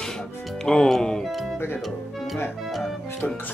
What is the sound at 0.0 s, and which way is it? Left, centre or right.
Music, centre.